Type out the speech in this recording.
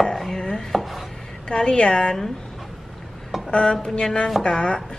Ya. Kalian punya nangka.